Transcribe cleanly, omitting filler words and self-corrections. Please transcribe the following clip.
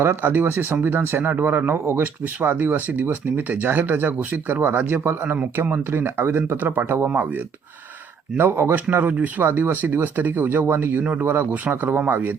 ભારત આદિવાસી સંવિધાન સેના દ્વારા 9 ઓગસ્ટ વિશ્વ આદિવાસી દિવસ નિમિત્તે જાહેર રજા ઘોષિત કરવા રાજ્યપાલ અને મુખ્યમંત્રીને આવેદનપત્ર પાઠવવામાં આવ્યું હતું. 9 ઓગસ્ટના રોજ વિશ્વ આદિવાસી દિવસ તરીકે ઉજવવાની યુનો દ્વારા ઘોષણા કરવામાં આવી હતી.